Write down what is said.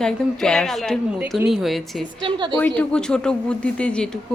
একদম প্যারাশুটের মতনই হয়েছে। ওইটুকু ছোট বুদ্ধিতে যেটুকু।